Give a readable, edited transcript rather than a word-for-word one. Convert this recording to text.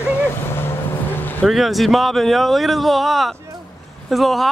There he goes, he's mobbing, yo. Look at his little hop. His little hop.